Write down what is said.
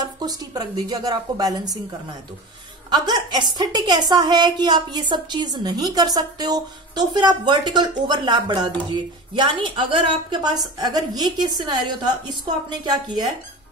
को स्टीप रख दीजिए अगर आपको बैलेंसिंग करना है तो। अगर एस्थेटिक ऐसा है कि आप ये सब चीज नहीं कर सकते हो तो फिर आप वर्टिकल ओवरलैप बढ़ा दीजिए। यानी अगर आपके पास, अगर ये केस सिनेरियो था, इसको आपने क्या किया है,